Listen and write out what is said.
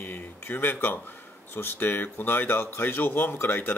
救命浮艦、そしてこの間海上保安部からいただ